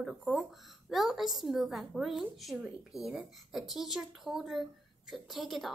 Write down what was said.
Go. "Well, it's smooth and green," she repeated. The teacher told her to take it.